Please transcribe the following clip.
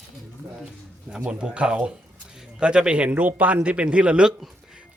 นะบนภูเขา ก็จะไปเห็นรูปปั้นที่เป็นที่ระลึก